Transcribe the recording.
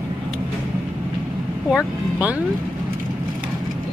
Pork bun.